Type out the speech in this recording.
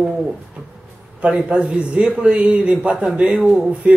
Para limpar as vesículas e limpar também o fígado.